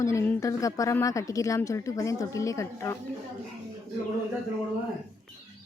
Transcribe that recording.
கொஞ்சம் நின்றதுக்கு அப்புறமா கட்டிக்கலாம்னு சொல்லிட்டு இப்போ தான் தொட்டிலே கட்டுறோம். இதில் போடுவோம், இதில் போடுவேன்.